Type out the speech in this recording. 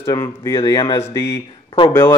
Via the MSD ProBilla